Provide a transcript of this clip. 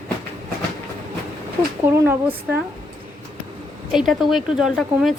খুব করুণ অবস্থা। এইটা তবু একটু জলটা কমেছে।